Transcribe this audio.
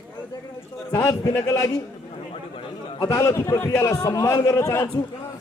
जाँच दिनका लागि अदालती प्रक्रियालाई सम्मान गर्न चाहन्छु।